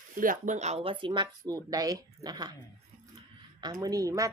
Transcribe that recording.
เลือกเบิ่งเอาว่าสิมักสูตรใดนะคะ มื้อนี้มา